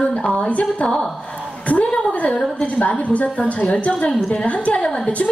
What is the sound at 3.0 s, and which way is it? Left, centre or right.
A woman's voice, left.